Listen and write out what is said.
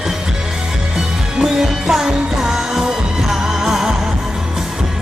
เหมือนไฟดาวอังคาร